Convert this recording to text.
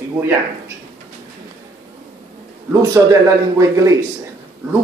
Figuriamoci. L'uso della lingua inglese,